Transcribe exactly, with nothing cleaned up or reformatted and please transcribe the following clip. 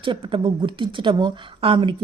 చెప్పటము, గుర్తించటము ఆమెనికి.